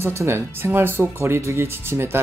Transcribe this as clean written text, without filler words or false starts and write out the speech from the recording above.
콘서트는 생활 속 거리두기 지침에 따라.